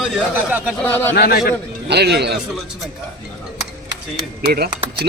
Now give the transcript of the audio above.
అలా. చిన్న.